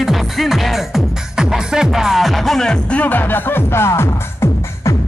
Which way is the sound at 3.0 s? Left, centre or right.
Left.